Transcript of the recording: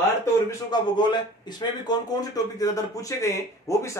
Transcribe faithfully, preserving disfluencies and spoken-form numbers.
भारत और विश्व का भूगोल है, इसमें भी कौन कौन से टॉपिक ज्यादातर पूछे गए हैं वो भी।